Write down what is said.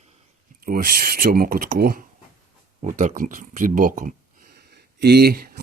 Ось в цьому кутку, отак під боком. І